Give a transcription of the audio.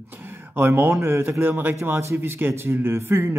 Og i morgen, der glæder jeg mig rigtig meget til, at vi skal til Fyn.